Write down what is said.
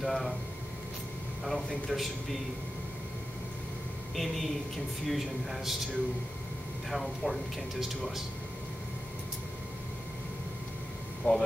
I don't think there should be any confusion as to how important Kent is to us. Paul.